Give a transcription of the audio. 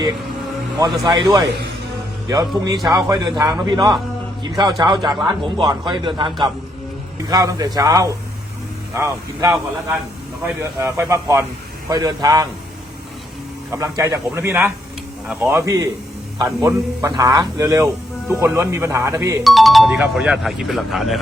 กมอเตอร์ไซค์ด้วย เดี๋ยวพรุ่งนี้เช้าค่อยเดินทางนะพี่เนาะกินข้าวเช้าจากร้านผมก่อนค่อยเดินทางกลับ กินข้าวตั้งแต่เช้า เอากินข้าวก่อนแล้วกันแล้วค่อยเดินค่อยพักผ่อนค่อยเดินทาง กำลังใจจากผมนะพี่นะ ขอให้พี่ผ่านพ้นปัญหาเร็วๆ ทุกคนล้วนมีปัญหานะพี่สวัสดีครับขออนุญาตถ่ายคลิปเป็นหลักฐานนะ